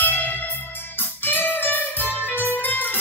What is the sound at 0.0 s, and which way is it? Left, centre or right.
Music, left.